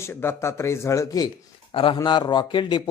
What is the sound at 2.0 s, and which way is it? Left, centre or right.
Speech, left.